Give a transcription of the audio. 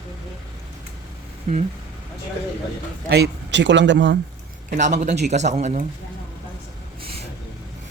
Ay, check ko lang dam ha. Kinaamang ko ng chika sa akong ano.